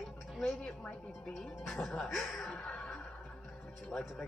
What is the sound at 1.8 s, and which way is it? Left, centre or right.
A woman's voice, centre.